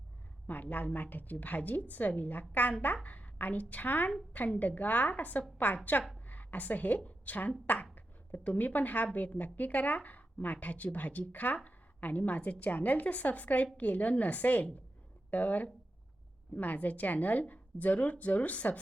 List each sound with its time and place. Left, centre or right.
0.4 s a woman's voice: left